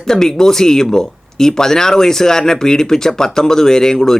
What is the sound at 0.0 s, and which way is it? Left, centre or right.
Speech, centre.